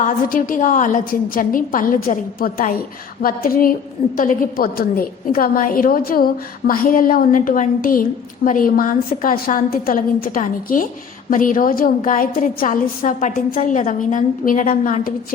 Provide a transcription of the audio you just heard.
పాజిటివిటీగా ఆలోచించండి, పనులు జరిగిపోతాయి, ఒత్తిడి తొలగిపోతుంది. ఇంకా ఈరోజు మహిళల్లో ఉన్నటువంటి మరి మానసిక శాంతి తొలగించటానికి మరి ఈరోజు గాయత్రి చాలీసా పఠించాలి లేదా వినడం లాంటివి.